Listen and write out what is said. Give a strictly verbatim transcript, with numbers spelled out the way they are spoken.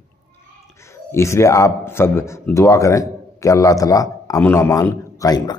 इसलिए आप सब दुआ करें कि अल्लाह ताला अमन अमान कायम रखे।